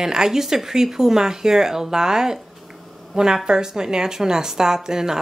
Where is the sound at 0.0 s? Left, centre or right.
Centre.